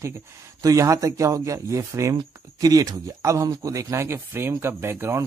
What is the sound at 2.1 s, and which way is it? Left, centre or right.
Speech, right.